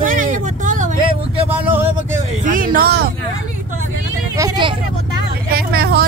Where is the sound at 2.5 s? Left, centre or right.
Right.